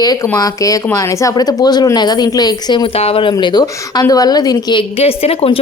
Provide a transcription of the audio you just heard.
కేకుమా కేకుమా అనేసి. అప్పుడైతే పూజలు ఉన్నాయి కదా, ఇంట్లో ఎగ్స్ ఏమి తావడం లేదు, అందువల్ల దీనికి ఎగ్ వేస్తేనే కొంచెం.